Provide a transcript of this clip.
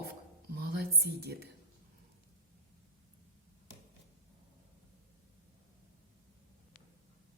Молодці, діти.